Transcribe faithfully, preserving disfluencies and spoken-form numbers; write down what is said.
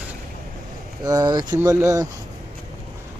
آه كيما.